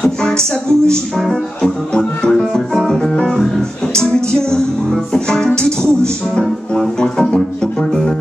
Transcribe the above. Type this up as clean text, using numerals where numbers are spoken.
Que ça bouge, tu deviens toute rouge.